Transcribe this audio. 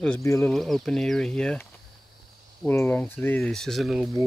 There's be a little open area here all along to there. There's just a little